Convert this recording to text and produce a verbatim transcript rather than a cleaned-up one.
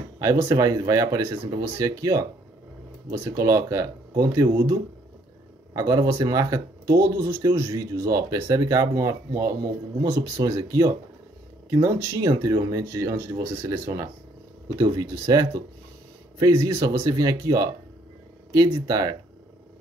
Aí você vai, vai aparecer assim pra você aqui, ó. Você coloca conteúdo. Agora você marca todos os teus vídeos, ó. Percebe que abre uma, uma, uma, algumas opções aqui, ó, que não tinha anteriormente, antes de você selecionar o teu vídeo, certo? Fez isso, ó, você vem aqui, ó, editar.